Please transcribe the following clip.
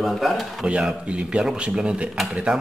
Levantar, voy a limpiarlo, pues simplemente apretamos.